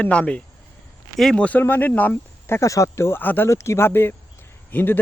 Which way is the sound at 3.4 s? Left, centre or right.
Left.